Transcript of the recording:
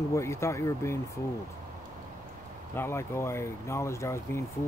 What you thought you were being fooled. Not like, oh, I acknowledged I was being fooled.